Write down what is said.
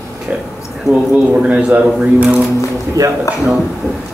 Okay, we'll organize that over email and we'll let you know.